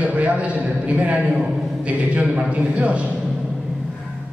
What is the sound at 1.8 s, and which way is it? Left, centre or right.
A man's voice, right.